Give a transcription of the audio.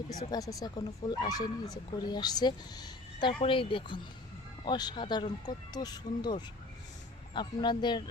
কিছু গাছ আছে এখনো ফুল আসেনি, এই যে কড়ি আসছে। তারপরে এই দেখুন অসাধারণ, কত সুন্দর। আপনাদের।